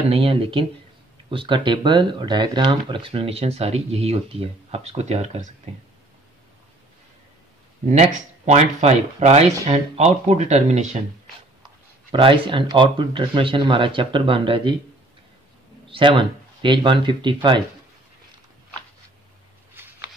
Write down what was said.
नहीं है, लेकिन उसका टेबल और डायग्राम और एक्सप्लेनेशन सारी यही होती है, आप इसको तैयार कर सकते हैं। Next point 5, price and output determination. Price and output determination हमारा चैप्टर बन रहा है जी 7, पेज 155।